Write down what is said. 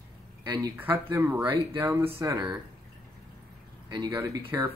And you cut them right down the center, and you got to be careful.